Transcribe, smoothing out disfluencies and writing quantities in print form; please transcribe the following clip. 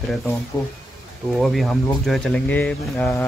रहता हूँ आपको। तो अभी हम लोग जो है चलेंगे।